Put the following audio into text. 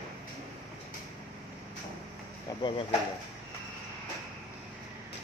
Apa maksudnya?